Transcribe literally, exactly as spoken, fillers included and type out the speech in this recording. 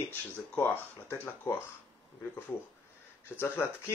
שזה כוח, לתת לה כוח, בדיוק הפוך. שצריך להתקיף.